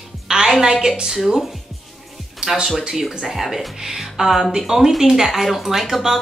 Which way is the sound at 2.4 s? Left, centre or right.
Centre.